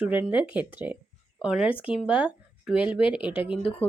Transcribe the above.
স্টুডেন্টদের ক্ষেত্রে। অনার্স কিংবা 12-এর এটা কিন্তু খুব।